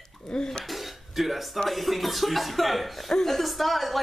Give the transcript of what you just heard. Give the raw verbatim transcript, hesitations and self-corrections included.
Dude, at the start you think it's juicy pear. At the start, like.